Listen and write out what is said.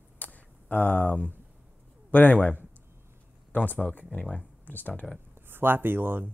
But anyway, don't smoke anyway. Just don't do it. Flappy lung.